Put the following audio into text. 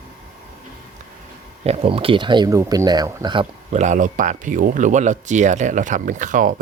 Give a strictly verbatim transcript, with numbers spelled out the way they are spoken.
เนี่ยผมขีดให้ดูเป็นแนวนะครับ เวลาเราปาดผิวหรือว่าเราเจียเนี่ยเราทำเป็นข้อ